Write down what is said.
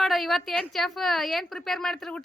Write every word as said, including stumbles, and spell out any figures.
ನೋಡು, ಇವತ್ತು ಏನ್ ಚೆಫ್ ಏನ್ ಪ್ರಿಪೇರ್ ಮಾಡ್ತೀರಿ ಊಟ?